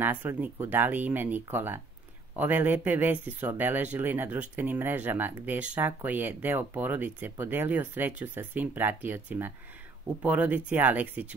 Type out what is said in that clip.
Nasledniku dali ime Nikola. Ove lepe vesti su obeležile i na društvenim mrežama, gde je Šako je deo porodice podelio sreću sa svim pratiocima. U porodici Aleksić.